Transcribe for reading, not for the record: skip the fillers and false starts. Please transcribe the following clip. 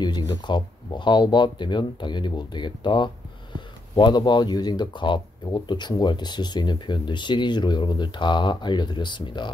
Using the cup. 뭐 how about 되면 당연히 뭐 되겠다. What about using the cup? 이것도 충고할 때 쓸 수 있는 표현들 시리즈로 여러분들 다 알려드렸습니다.